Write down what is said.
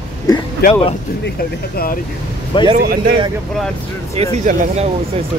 क्या हुआ? निकल गया सारी। यार वो अंदर एसी चल रहा था ना, वो इससे।